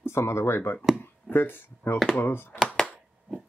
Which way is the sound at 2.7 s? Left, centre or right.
Centre.